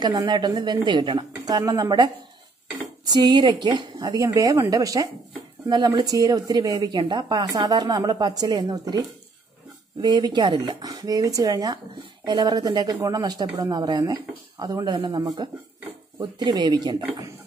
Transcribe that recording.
നന്നായിട്ടൊന്ന് വെന്ത് കിട്ടണം. കാരണം നമ്മുടെ ചീരയ്ക്ക് അധികം വേവുണ്ട്, പക്ഷെ എന്നാലും നമ്മൾ ചീര ഒത്തിരി വേവിക്കണ്ട. സാധാരണ നമ്മൾ പച്ചിലയൊന്നും ഒത്തിരി വേവിക്കാറില്ല. വേവിച്ച് കഴിഞ്ഞാൽ ഇലവർഗത്തിന്റെയൊക്കെ ഗുണം നഷ്ടപ്പെടുമെന്നാണ് പറയുന്നത്. അതുകൊണ്ട് തന്നെ നമുക്ക് ഒത്തിരി വേവിക്കണ്ട.